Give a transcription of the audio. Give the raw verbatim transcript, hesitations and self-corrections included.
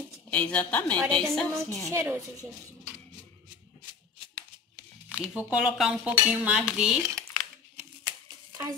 É exatamente, é isso Orégano é muito assim. Cheiroso, gente. E vou colocar um pouquinho mais de...